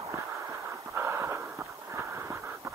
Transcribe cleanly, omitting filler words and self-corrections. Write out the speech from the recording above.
(no speech)